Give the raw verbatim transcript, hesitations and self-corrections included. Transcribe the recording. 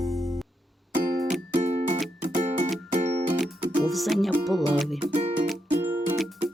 Повзання по лаві.